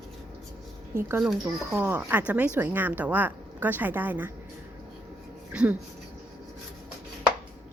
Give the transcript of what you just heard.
นี่ก็ลงตรงข้ออาจจะไม่สวยงามแต่ว่าก็ใช้ได้นะ